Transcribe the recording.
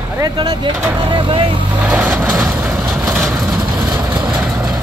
अरे थोड़ा देख के कर रहे भाई।